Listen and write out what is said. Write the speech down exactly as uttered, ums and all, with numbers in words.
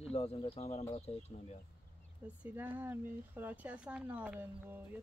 لازم داره تا من برم برات تهیه کنم بیارم. رسیده هم خوراکی اصلا نارن و یه.